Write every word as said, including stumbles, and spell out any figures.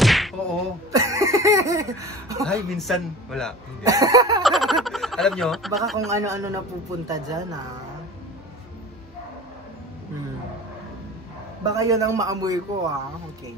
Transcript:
Oo. Ay, minsan, wala. Hindi. Alam nyo? Baka kung ano-ano na pupunta dyan, ah. Hmm. Baka yun ang maamoy ko, ah. Okay.